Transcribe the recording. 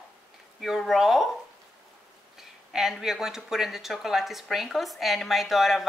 You roll, and we are going to put in the chocolate sprinkles, and my daughter